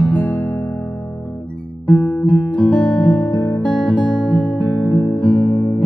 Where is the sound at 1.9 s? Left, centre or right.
Centre.